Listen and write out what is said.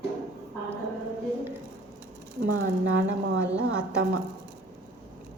మా నాన్నమ్మ వాళ్ళ అత్తమ్మ.